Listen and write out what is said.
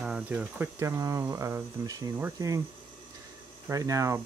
Do a quick demo of the machine working. Right now,